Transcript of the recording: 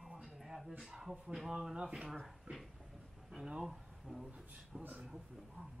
I wanted to have this hopefully long enough for, you know, well, hopefully long.